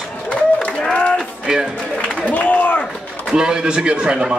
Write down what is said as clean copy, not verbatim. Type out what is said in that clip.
Yes! Yeah. More! Lloyd is a good friend of mine.